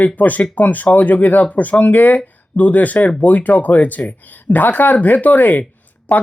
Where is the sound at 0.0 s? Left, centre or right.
Left.